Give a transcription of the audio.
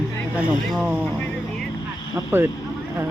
แล้วก็หลวงพ่อ มาเปิด